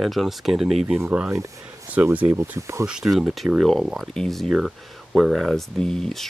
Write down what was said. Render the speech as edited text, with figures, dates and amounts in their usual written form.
Edge on a Scandinavian grind, so it was able to push through the material a lot easier, whereas the